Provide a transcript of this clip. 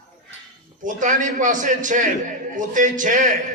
પોતાની પાસે છે, પોતે છે.